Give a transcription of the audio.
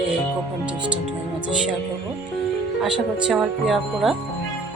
এই গোপন টিপসটা আপনাদের মাঝে শেয়ার করব। আশা করছি আমার প্রিয় আপুরা।